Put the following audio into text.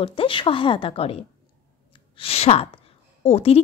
করতে সহায়তা করে। 7, অতিরিক্ত।